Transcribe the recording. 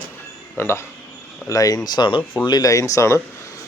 വേണ്ട, ലൈൻസാണ്, ഫുള്ളി ലൈൻസാണ്.